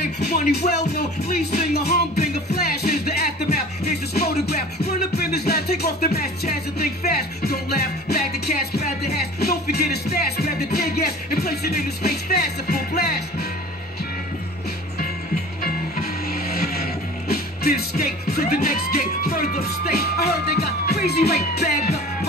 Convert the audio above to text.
Money well known, lead singer, humdinger, flash. Here's the aftermath, here's his photograph. Run up in his lab, take off the mask, jazz and think fast. Don't laugh, bag the cash, grab the hash. Don't forget a stash, grab the tear gas and place it in his face fast and full blast. Then skate to the next gate, further upstate. I heard they got crazy weight bagged up.